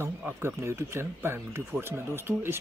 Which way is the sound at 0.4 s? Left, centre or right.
Right.